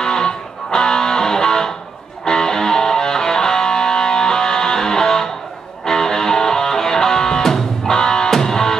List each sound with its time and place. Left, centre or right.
0.0 s music: centre